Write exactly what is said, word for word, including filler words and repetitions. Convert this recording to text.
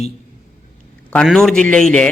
കണ്ണൂർ ജില്ലയിലെ.